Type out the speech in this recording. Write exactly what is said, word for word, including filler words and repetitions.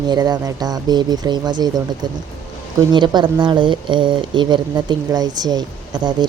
കുഞ്ഞിരതാണ് കേട്ടോ, ബേബി ഫ്രെയിമാണ് ചെയ്തുകൊണ്ടിരിക്കുന്നത്. കുഞ്ഞിരെ പിറന്നാൾ ഈ വരുന്ന തിങ്കളാഴ്ചയായി, അതായത്.